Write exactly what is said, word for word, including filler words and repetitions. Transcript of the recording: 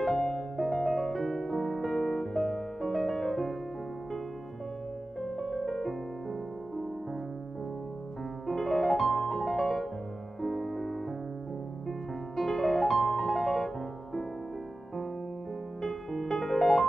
(no speech)